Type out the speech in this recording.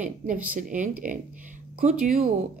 نفس ال end end. Could you.